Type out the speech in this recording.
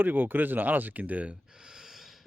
그리고 그러지는 않았을 낀데.